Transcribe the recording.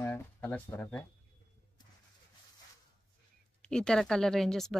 Colours ಬರುತ್ತೆ. ಈ ಥರ ಕಲರ್ ರೇಂಜಸ್.